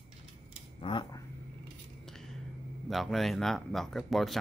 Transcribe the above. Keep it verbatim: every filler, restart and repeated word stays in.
Đó. Đọt đây, đó, đọt carbon.